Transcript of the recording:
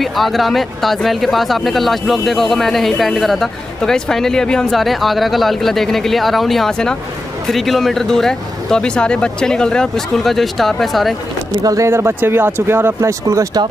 आगरा में ताजमहल के पास। आपने कल लास्ट ब्लॉग देखा होगा, मैंने यहीं पे एंड करा था। तो गाइस फाइनली अभी हम जा रहे हैं आगरा का लाल किला देखने के लिए। अराउंड यहाँ से ना 3 किलोमीटर दूर है। तो अभी सारे बच्चे निकल रहे हैं और स्कूल का जो स्टाफ है सारे निकल रहे हैं। इधर बच्चे भी आ चुके हैं और अपना स्कूल का स्टाफ।